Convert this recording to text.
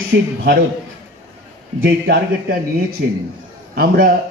বিকশিত ভারত যে টার্গেটটা নিয়েছেন, আমরা।